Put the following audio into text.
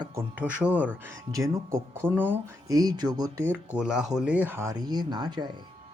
কণ্ঠস্বর যেন কখনো এই জগতের কোলাহলে হারিয়ে না যায়।